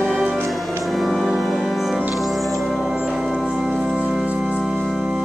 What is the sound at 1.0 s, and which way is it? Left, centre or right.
Music, centre.